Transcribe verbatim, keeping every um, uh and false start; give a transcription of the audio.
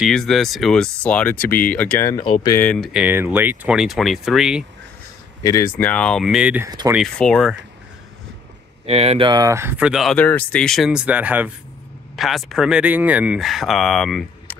Use this. It was slotted to be again opened in late twenty twenty-three. It is now mid twenty-four. And uh, for the other stations that have passed permitting and um,